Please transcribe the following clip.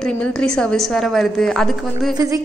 Military service வேறு வருது. அதுக்கு வந்து ஃபிசிக்.